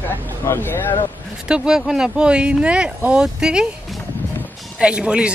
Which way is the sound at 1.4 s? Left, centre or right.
Centre.